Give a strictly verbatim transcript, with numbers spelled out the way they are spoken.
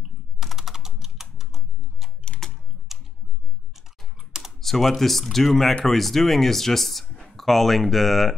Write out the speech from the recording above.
So what this do macro is doing is just calling the